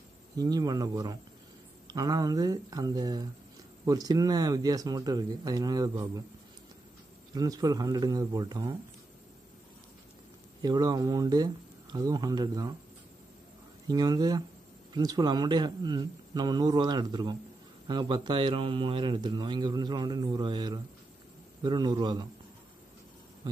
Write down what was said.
இங்கேயும் பண்ண போகிறோம். ஆனால் வந்து அந்த ஒரு சின்ன வித்தியாசம் மட்டும் இருக்குது. அது என்னங்கிறத பார்ப்போம். பிரின்சிபல் 100ங்கிறது போட்டோம். எவ்வளோ அமௌண்ட்டு? அதுவும் 100 தான். இங்கே வந்து பிரின்சிபல் அமௌண்ட்டே நம்ம 100 ரூபா தான் எடுத்திருக்கோம். அங்கே 10,000 3,000 எடுத்திருந்தோம். இங்கே பிரின்சிபல் அமௌண்ட்டு 100,000, வெறும் 100 ரூபா தான்.